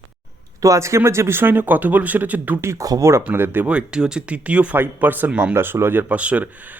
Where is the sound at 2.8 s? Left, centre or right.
Right.